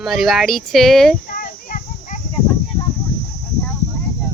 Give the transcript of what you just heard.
અમારી વાડી છે.